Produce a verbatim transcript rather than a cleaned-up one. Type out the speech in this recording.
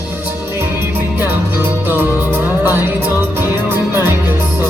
จะหนีไปดาวพลูโต ไปโตเกียวหรือไม่ก็โซ